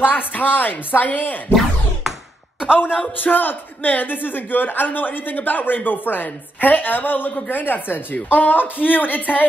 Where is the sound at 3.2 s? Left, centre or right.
Left.